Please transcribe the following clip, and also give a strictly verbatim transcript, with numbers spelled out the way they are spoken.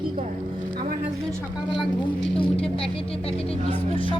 কী করেন? আমার হাজব্যান্ড সকালবেলা ঘুম থেকে উঠে প্যাকেটে প্যাকেটে বিস্কুট সব।